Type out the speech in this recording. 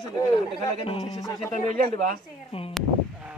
Naghalaga ng 60 million, di ba?